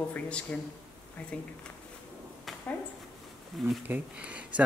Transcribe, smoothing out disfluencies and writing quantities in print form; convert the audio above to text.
For your skin, I think. Right? Okay. So.